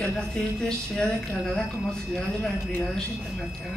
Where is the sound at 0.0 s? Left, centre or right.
Centre.